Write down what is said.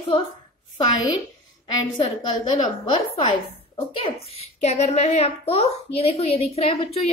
Find and circle the number 5। Okay, क्या करना है आपको, ये देखो, ये दिख रहा है बच्चों।